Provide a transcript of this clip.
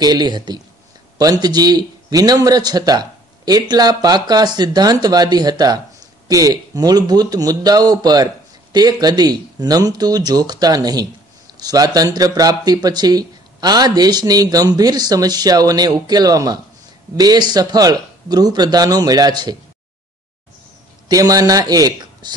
મુશ્કેલી હતી. પંતજી વિનમ્ર છતાં એટલા પાકા સિદ્ધાંતવાદી હતા કે મૂળભૂત મુદ્દાઓ પર તે કદી નમતું જોખતા નહીં. સ્વાતંત્ર્ય પ્રાપ્તિ પછી આ દેશની ગંભીર સમસ્યાઓને ઉકેલવામાં બે સફળ ગૃહપ્રધાનો મળ્યા છે. તેમાંના એક.